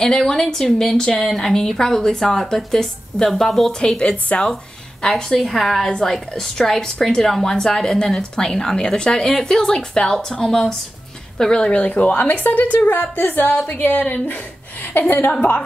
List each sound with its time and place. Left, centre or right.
0.0 s a woman's voice: centre
3.8 s a woman's voice: left
5.0 s a woman's voice: centre
11.7 s speech: left
12.7 s a woman's voice: left
14.8 s a woman's voice: left